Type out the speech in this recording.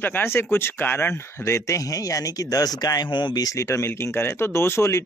प्रकार से कुछ कारण रहते हैं, यानी कि 10 गाय हों, 20 लीटर मिल्किंग करें तो 200 लीटर।